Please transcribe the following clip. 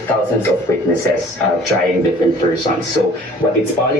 Thousands of witnesses trying different persons. So what its policy